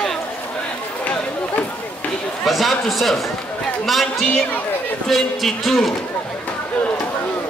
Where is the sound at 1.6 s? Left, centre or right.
Left.